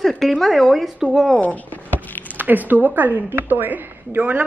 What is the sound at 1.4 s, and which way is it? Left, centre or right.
Speech, left.